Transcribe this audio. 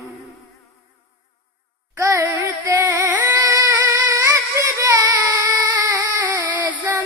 करते।